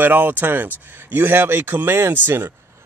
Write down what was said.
At all times. You have a command center.